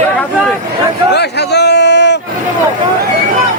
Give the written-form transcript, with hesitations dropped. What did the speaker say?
ওই সাজু।